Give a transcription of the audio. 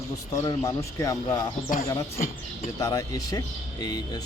সর্বস্তরের মানুষকে আমরা আহ্বান জানাচ্ছি যে তারা এসে এই।